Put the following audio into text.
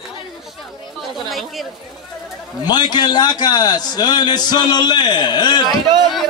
Michael Akas and solo lead.